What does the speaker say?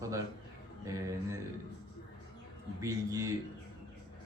Kadar bilgi.